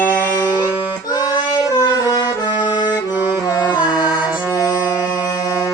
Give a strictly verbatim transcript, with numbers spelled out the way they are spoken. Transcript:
ওই মহামানব আসে।